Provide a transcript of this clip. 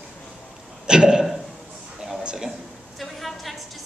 Hang on one second. So we have text to